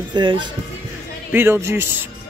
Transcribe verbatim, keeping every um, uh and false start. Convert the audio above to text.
There's Beetlejuice.